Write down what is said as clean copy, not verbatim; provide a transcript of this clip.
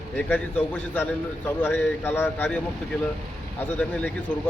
एकाची चौकशी चालू आहे, एकाला कार्यमुक्त केलं, असं त्यांनी लेखी स्वरूपात.